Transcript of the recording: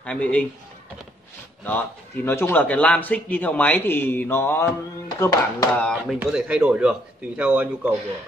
20 inch. Đó, thì nói chung là cái lam xích đi theo máy thì nó cơ bản là mình có thể thay đổi được tùy theo nhu cầu của.